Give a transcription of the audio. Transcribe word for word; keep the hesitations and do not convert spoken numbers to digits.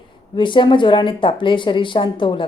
विषमज्वराने तापलेले शरीर शांत होऊ लागले.